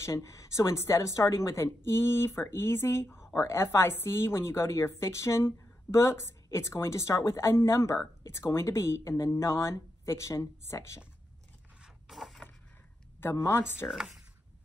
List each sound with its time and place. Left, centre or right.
0.0 s speech: left
12.1 s a sound: centre
13.2 s speech: left
13.8 s speech: centre